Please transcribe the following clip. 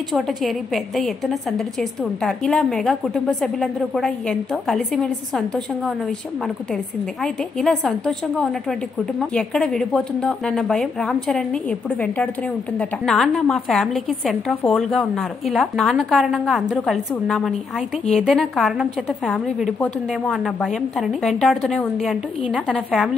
చోట చేరి పెద్ద ఎత్తున సందడి చేస్తూ ఉంటారు. ఇలా మెగా కుటుంబ సభ్యులందరూ కూడా ఎంతో కలిసిమెలిసి సంతోషంగా ఉన్న విషయం మనకు తెలిసిందే. అయితే ఇలా సంతోషంగా ఉన్నటువంటి కుటుంబం ఎక్కడ విడిపోతుందో నన్న భయం రామ్ చరణ్ ని ఎప్పుడు వెంటాడుతూనే ఉంటుందట. నాన్న మా ఫ్యామిలీకి centre of pole గా ఉన్నారు. ఇలా నాన్న కారణంగా అందరూ కలిసి ఉన్నామని, అయితే ఏదైనా కారణం చేత ఫ్యామిలీ విడిపోతుందేమో అన్న భయం తనని వెంటాడుతూనే ఉంది అంటూ ఈయన తన ఫ్యామిలీ